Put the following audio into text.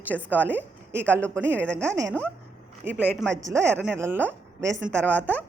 చేసుకోవాలి. ఈ కల్లుప్పుని ఈ విధంగా నేను ఈ ప్లేట్ మధ్యలో ఎర్ర నీళ్ళల్లో వేసిన తర్వాత.